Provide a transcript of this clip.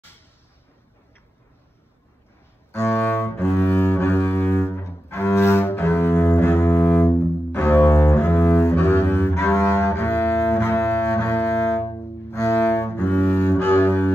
(no speech)